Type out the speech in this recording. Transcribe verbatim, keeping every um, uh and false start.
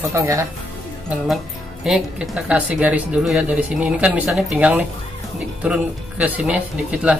Potong ya teman-teman. Ini kita kasih garis dulu ya dari sini. Ini kan misalnya pinggang nih, ini turun ke sini sedikit lah.